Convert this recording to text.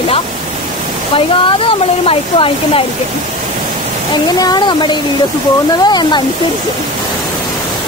വൈകാതെ നമ്മളൊരു മൈക്ക് വാങ്ങിക്കുന്നതായിരിക്കും. എങ്ങനെയാണ് നമ്മുടെ ഈ വീഡിയോസ് പോകുന്നത് എന്നനുസരിച്ച്.